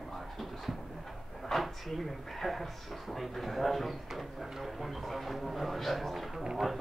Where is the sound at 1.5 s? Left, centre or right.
Centre.